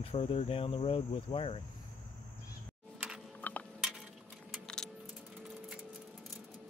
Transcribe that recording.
Further down the road with wiring.